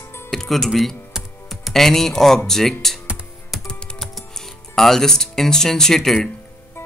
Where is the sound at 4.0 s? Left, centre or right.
Centre.